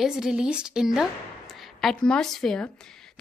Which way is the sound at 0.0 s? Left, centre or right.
Centre.